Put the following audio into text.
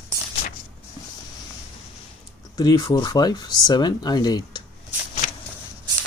3, 4, 5, 7 and 8.